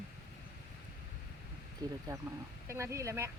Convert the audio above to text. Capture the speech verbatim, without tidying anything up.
ขี่รถจักรมาเอา จักนาทีแล้วแม่